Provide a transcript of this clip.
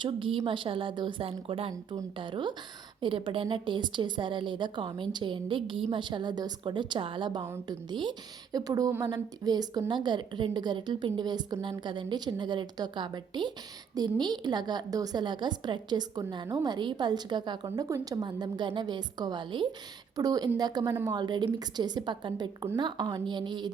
గీ మసాలా దోశ అని కూడా అంటూ ఉంటారు. మీరు ఎప్పుడైనా టేస్ట్ చేశారా లేదా కామెంట్ చేయండి. గీ మసాలా దోశ కూడా చాలా బాగుంటుంది. ఇప్పుడు మనం వేసుకున్న 2 గరిటెలు పిండి వేసుకున్నాను కదండి, చిన్న గరిటెతో కాబట్టి దీన్ని ఇలాగా దోశలాగా స్ప్రెడ్ చేసుకున్నాను. మరీ పలుచగా కాకుండా కొంచెం మందంగానే వేసుకోవాలి. ఇప్పుడు ఇందాక మనం ఆల్రెడీ మిక్స్ చేసి పక్కన పెట్టుకున్న ఆనియన్.